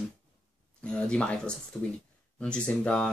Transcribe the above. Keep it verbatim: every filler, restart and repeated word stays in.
eh, di Microsoft, quindi non ci sembra.